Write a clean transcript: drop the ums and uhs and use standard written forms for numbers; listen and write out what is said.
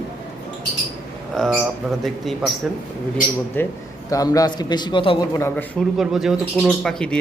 আপনারা দেখতেই পাচ্ছেন ভিডিওর মধ্যে। তো আমরা আজকে বেশি কথা বলবো না, আমরা শুরু করব যেহেতু কোনোর পাখি দিয়ে।